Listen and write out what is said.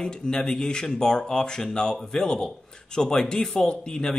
Navigation bar option now available. So by default, the